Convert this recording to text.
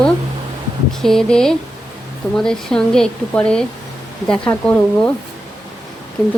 খেয়ে দিয়ে তোমাদের সঙ্গে একটু পরে দেখা করব। কিন্তু।